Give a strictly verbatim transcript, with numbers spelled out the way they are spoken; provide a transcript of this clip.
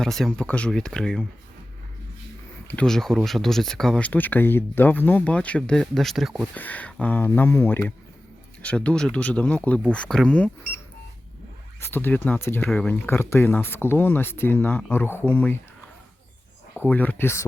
Зараз я вам покажу, відкрию. Дуже хороша, дуже цікава штучка. Я її давно бачив, де, де штрих-код а, на морі. Ще дуже-дуже давно, коли був в Криму. сто дев'ятнадцять гривень. Картина скло, настільна, рухомий колір пісок.